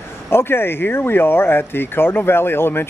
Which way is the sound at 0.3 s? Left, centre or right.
Left.